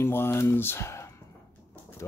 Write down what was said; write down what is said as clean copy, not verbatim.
Ones. Do